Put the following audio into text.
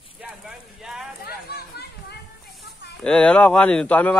เออ เดี๋ยวรอก่อนนี่ ตอนแม่